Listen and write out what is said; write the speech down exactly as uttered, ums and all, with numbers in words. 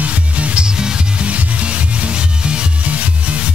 (no speech)